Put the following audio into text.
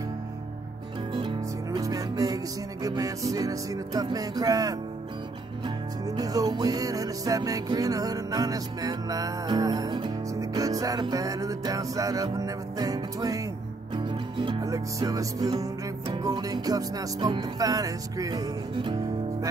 Seen a rich man beg, I seen a good man sin, I seen a tough man cry. Seen the loser win and a sad man grin, I heard an honest man lie. Seen the good side of bad and the downside up and everything between. I licked a silver spoon, drink from golden cups, now smoke the finest green.